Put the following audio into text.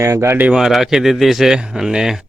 ગાડીમાં રાખી દીધી છે અને.